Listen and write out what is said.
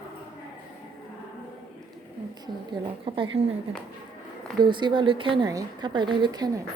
โอเค เดี๋ยวเราเข้าไปข้างในกัน ดูซิว่าลึกแค่ไหน เข้าไปได้ลึกแค่ไหน